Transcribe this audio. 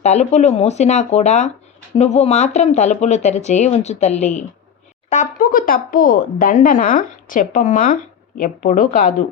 తలుపులు మూసినా కూడా నువ్వు మాత్రం తలుపులు తెరిచే ఉంచు తల్లి. తప్పుకు తప్పు దండన చెప్పమ్మా? ఎప్పుడూ కాదు.